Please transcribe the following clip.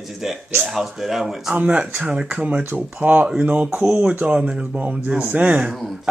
Just that house that I went to. I'm not trying to come at your part, you know, cool with y'all niggas, but I'm just saying.